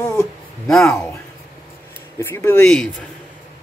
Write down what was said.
Now, if you believe